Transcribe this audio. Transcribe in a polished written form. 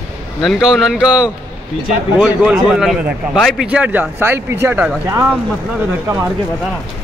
ननकाओ ननकाओ पीछे गोल गोल गोल। भाई पीछे हट जा साहिल, पीछे हटा जा। क्या मतलब है धक्का मार के बताना।